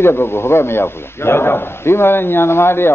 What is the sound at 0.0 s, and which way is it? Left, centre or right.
A man's voice, left.